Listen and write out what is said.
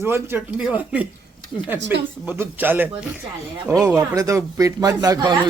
Schezwan ચટણી વાળી, બધું જ ચાલે. બધું ચાલે. ઓ, આપણે તો પેટમાં જ નાખવાનું.